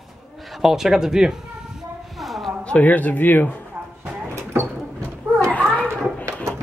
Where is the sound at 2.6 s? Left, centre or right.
Left.